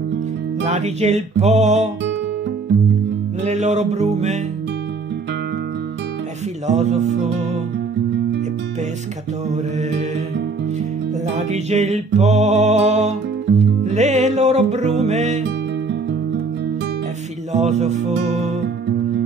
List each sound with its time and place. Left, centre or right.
0.7 s music: right
3.4 s music: right
6.7 s music: right
9.5 s music: right
11.3 s music: right
17.5 s music: right